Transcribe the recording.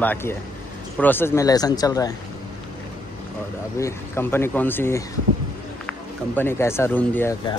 बाकी है, प्रोसेस में लाइसेंस चल रहा है। और अभी कंपनी कौन सी कंपनी कैसा रूम दिया क्या।